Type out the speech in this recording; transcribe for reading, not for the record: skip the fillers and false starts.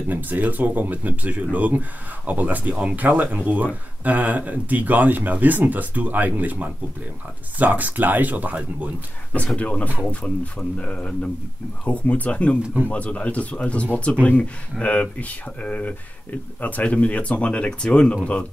Einem Seelsorger, mit einem Psychologen, aber lass die armen Kerle in Ruhe, die gar nicht mehr wissen, dass du eigentlich mal ein Problem hattest. Sag's gleich oder halt den Mund. Das könnte ja auch eine Form von einem Hochmut sein, um mal so ein altes, altes Wort zu bringen. Ich erzähle mir jetzt nochmal eine Lektion oder